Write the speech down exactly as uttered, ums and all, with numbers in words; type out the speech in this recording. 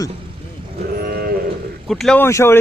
कुठल्या वंशावळी?